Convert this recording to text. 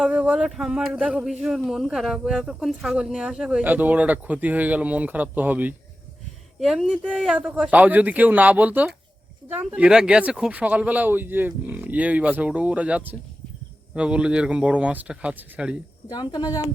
হবে বলো? ঠাম্মার দেখো ভীষণ মন খারাপ, এতক্ষণ ছাগল নিয়ে আসা হয়ে এত বড় একটা ক্ষতি হয়ে গেল, মন খারাপ তো হবেই। এমনিতেই এত কষ্ট। তাও যদি কেউ না বলতো, জানতো না। এরা গেছে খুব সকালবেলা, ওই যে ইয়ে ওই বাচ্চা ওটা ওরা যাচ্ছে, ওরা বললো যে এরকম বড় মাছটা খাচ্ছে ছাড়িয়ে। জানতো না।